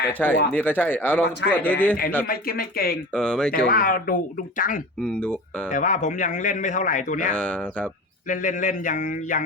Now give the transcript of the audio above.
ก็ใช่ นี่ก็ใช่ เอาลอง ใช่ ตรวจดูดิ แต่อันนี้ไม่เก่ง เออไม่เก่ง แต่ว่าดูจัง อืมดู แต่ว่าผมยังเล่นไม่เท่าไหร่ตัวเนี้ย อ่าครับ เล่นเล่นเล่นยัง